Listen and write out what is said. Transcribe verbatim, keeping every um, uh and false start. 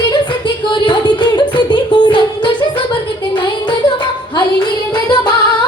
സിദ്ദിഖൊരു പതിത്തേടും സിദ്ദീഖോരും. സന്തോഷ സുവർഗത്തിൽ നയന്തതുമാ ഹലിനിരുന്നതുമാ.